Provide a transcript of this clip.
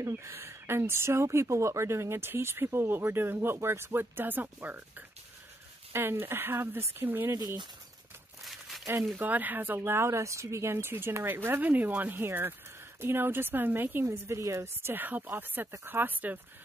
And show people what we're doing and teach people what we're doing, what works, what doesn't work, and have this community. And God has allowed us to begin to generate revenue on here, you know, just by making these videos to help offset the cost of